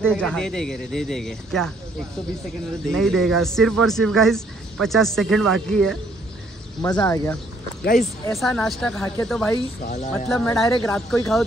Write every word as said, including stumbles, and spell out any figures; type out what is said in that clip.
दे देंगे रे, दे देंगे। क्या? एक सौ बीस सेकंड में दे। नहीं देगा, सिर्फ और सिर्फ गाइस पचास सेकंड बाकी है। मज़ा आ गया गाइस, ऐसा नाश्ता खा के तो भाई मतलब मैं डायरेक्ट रात को ही खाऊं।